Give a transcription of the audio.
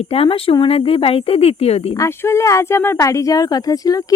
এটা আমার সুমনাদির বাড়িতে দ্বিতীয় দিন। আসলে আজ আমার বাড়ি যাওয়ার কথা ছিল।